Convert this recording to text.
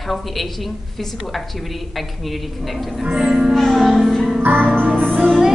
Healthy eating, physical activity and community connectedness.